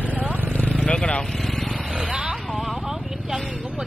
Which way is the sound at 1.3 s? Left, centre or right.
Centre.